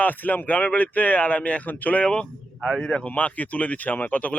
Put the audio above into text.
আসছিলাম গ্রামের বাড়িতে, আর আমি এখন চলে যাব। আর এই দেখো মা কি তুলে দিচ্ছে আমার কতগুলো।